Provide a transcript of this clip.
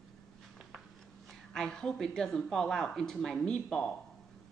I hope it doesn't fall out into my meatball.